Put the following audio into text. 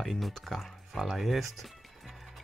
I nutka. Fala jest.